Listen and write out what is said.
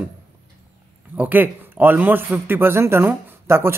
Okay, almost 50%। ତେଣୁ ତାକୁ।